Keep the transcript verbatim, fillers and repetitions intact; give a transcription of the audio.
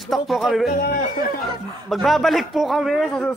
Talk po kami. Magbabalik po kami sa susunod.